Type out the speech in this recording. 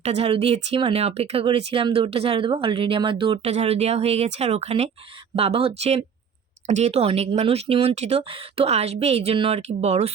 ঝাড়ু দিয়েছি, মানে অপেক্ষা করেছিলাম দৌড়টা ঝাড়ু দেবো। অলরেডি আমার দৌড়টা ঝাড়ু দেওয়া হয়ে গেছে। আর ওখানে বাবা হচ্ছে যেহেতু অনেক মানুষ নিমন্ত্রিত তো আসবে, এই জন্য আর কি বড়।